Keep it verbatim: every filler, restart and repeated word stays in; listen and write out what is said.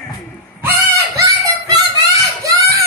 É gol do Flamengo!